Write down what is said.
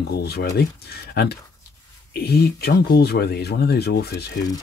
Galsworthy, and John Galsworthy is one of those authors who